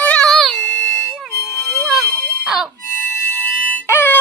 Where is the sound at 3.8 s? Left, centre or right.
Left.